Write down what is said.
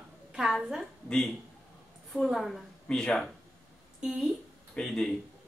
Casa. De. Fulana. Mijar. E. Peidei.